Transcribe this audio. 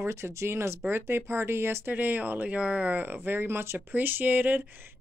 Over to Gina's birthday party yesterday. All of y'all are very much appreciated.